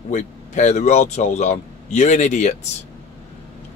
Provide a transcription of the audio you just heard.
We pay the road tolls on, you're an idiot.